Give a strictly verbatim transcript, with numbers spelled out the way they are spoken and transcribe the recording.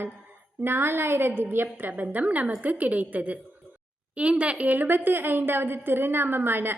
நாலாயிர திவ்ய பிரபந்தம் நமக்கு கிடைத்தது. இந்த எழுபத்தி ஐந்தாவது திருநாமமான.